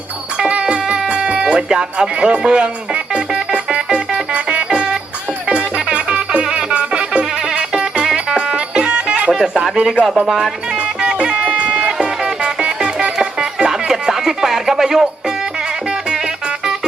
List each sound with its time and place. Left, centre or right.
0.4 s music: right
1.7 s speech: right
2.4 s music: right
9.7 s speech: right
10.2 s music: centre
11.0 s music: right
13.9 s a sound: centre